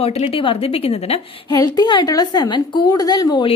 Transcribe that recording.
Fertility വർദ്ധിപ്പിക്കുന്നതിന് healthy ആയിട്ടുള്ള semen കൂടുതൽ വോളിയം.